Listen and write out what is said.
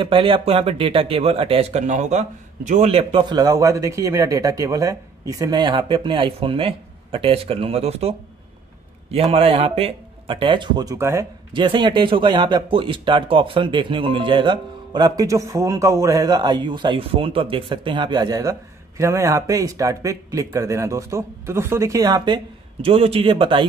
पहले आपको यहाँ पे data cable attach करना होगा जो लैपटॉप से लगा हुआ है। तो देखिए ये मेरा डेटा केबल है, इसे मैं यहाँ पे अपने आईफोन में अटैच कर लूँगा। दोस्तों ये हमारा यहाँ पे अटैच हो चुका है। जैसे ही अटैच होगा यहाँ पे आपको स्टार्ट का ऑप्शन देखने को मिल जाएगा और आपके जो फ़ोन का वो रहेगा I use iPhone, तो आप देख सकते हैं यहाँ पे आ जाएगा। फिर हमें यहाँ पे स्टार्ट पे क्लिक कर देना दोस्तों। तो दोस्तों देखिए यहाँ पे जो जो चीज़ें बताई।